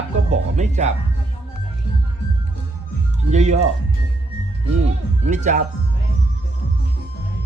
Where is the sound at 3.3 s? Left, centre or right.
Right.